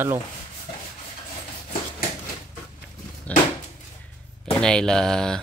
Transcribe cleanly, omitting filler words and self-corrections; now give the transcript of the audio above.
Luôn. Đấy. Cái này là.